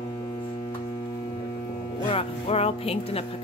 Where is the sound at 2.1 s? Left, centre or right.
Left.